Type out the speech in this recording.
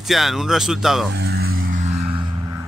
Cristian, un resultado.